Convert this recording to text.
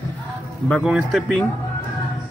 Va con este pin.